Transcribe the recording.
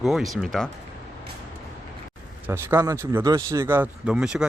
있습니다. 자, 시간은 지금 8시가 넘은 시간.